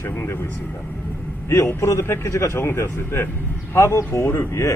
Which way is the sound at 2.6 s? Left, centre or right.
Left.